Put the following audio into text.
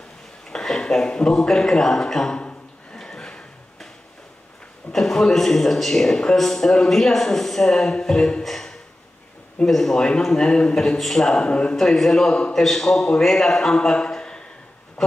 Bom kar kratka. Takole se je začelo. Rodila sem se med vojno, ne, to je zelo težko povedati, ampak ko